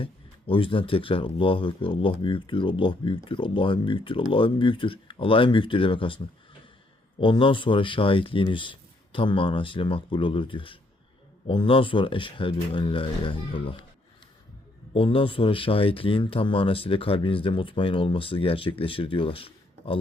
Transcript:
O yüzden tekrar Allahu Ekber, Allah büyüktür, Allah büyüktür, Allah en büyüktür, Allah en büyüktür. Allah en büyüktür demek aslında. Ondan sonra şahitliğiniz tam manasıyla makbul olur diyor. Ondan sonra eşhedü en la ilahe illallah. Ondan sonra şahitliğin tam manasıyla kalbinizde mutmain olması gerçekleşir diyorlar.